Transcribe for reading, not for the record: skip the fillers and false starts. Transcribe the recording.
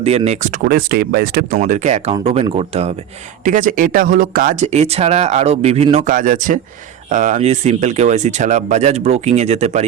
দিয়ে নেক্সট করে step by step তোমাদেরকে অ্যাকাউন্ট ওপেন করতে হবে, ঠিক আছে? এটা হলো কাজ। এছাড়া আরও বিভিন্ন কাজ আছে। আমি যদি সিম্পল কেওয়াইসি ছাড়া বাজাজ ব্রোকিংয়ে যেতে পারি।